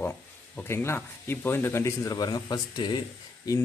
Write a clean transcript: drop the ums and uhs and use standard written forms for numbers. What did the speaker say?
ஓகேங்களா? இப்போ இந்த கண்டிஷன்ஸில் பாருங்கள். ஃபஸ்ட்டு.